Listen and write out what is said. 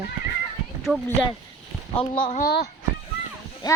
Çok güzel. Allah'a.